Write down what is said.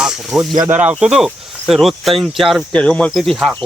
રોજ બે દર આવતો હતો તો રોજ ત્રણ ચાર કેરીઓ મળતી હતી. હા.